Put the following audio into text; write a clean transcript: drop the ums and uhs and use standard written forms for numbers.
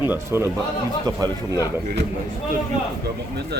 Da sonra bak YouTube'da paylaşıyorum bunları ben. Görüyorum ben. YouTube'da ben bakmıyorum da.